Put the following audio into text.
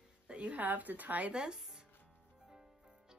That you have to tie this.